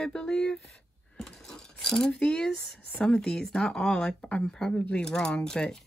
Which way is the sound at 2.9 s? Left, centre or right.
Centre.